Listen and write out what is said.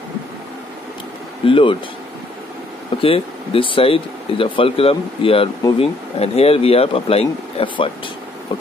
Load. Okay, this side is a fulcrum, we are moving, and here we are applying effort.